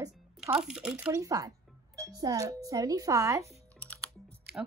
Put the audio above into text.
Cost is $8.25. So 75.